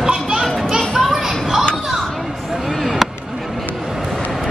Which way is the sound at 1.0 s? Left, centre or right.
Centre.